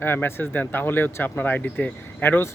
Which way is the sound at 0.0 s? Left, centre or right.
Left.